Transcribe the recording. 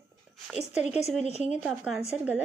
इस तरीके से भी लिखेंगे तो आपका आंसर गलत।